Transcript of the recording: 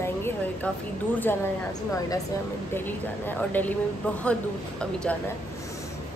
जाएंगे। हमें काफ़ी दूर जाना है यहाँ से, नोएडा से हमें दिल्ली जाना है और दिल्ली में भी बहुत दूर अभी जाना है।